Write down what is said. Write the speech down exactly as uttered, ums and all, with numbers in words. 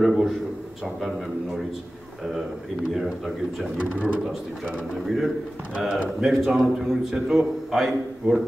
Որ ցանկանում եմ նորից իմ երախտագիտության երկրորդ աստիճանը նվիրել, մեր ծանոթությունից հետո այ որ։